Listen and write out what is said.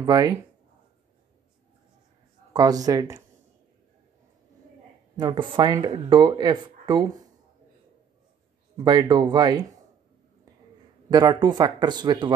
Y cos z. Now to find dou f2 by dou y, there are two factors with y.